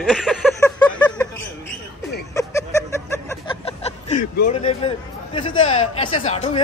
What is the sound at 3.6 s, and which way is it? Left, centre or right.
Speech, left.